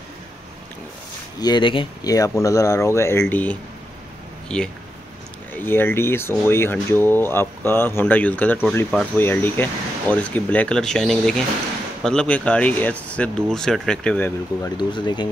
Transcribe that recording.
ये देखें, ये आपको नज़र आ रहा होगा LD, ये LD वही जो आपका होंडा यूज़ करता है, टोटली पार्ट्स वही LD के। और इसकी black colour shining देखें, मतलब कि गाड़ी ऐसे दूर से अट्रैक्टिव है बिल्कुल। गाड़ी दूर से देखेंगे।